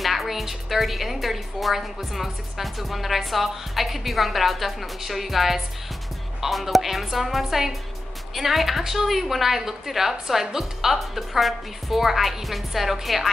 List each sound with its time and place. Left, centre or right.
0.0 s a woman's voice: centre